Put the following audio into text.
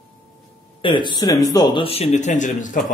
Evet, süremiz doldu. Şimdi tenceremizin kapağını